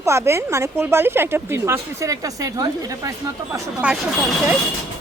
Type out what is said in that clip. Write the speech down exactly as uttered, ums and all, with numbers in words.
পাবেন, মানে কোলবালিশ একটা পিলো। পাঁচ পিসের একটা সেট হয়, এটা প্রাইস মাত্র পাঁচশো। পাঁচশো পঞ্চাশ।